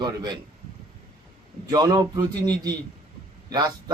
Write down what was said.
করবেন। জনপ্রতিনিধি রাস্তা।